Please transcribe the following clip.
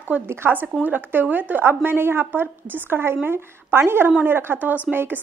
आपको दिखा सकूँ रखते हुए। तो अब मैंने यहाँ पर जिस कढ़ाई में पानी गर्म होने रखा था उसमें एक